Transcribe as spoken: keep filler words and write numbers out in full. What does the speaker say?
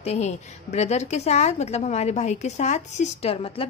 हैं। ब्रदर के साथ मतलब हमारे भाई के साथ, सिस्टर मतलब।